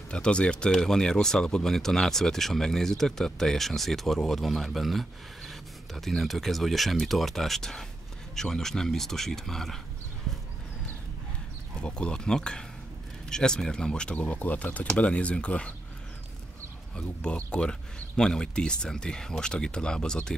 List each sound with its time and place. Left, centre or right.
0.1 s speech: centre
11.8 s speech: centre
16.9 s speech: centre